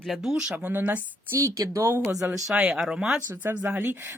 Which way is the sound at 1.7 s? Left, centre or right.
Right.